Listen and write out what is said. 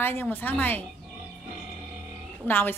Nhưng mà sáng nay lúc nào phải.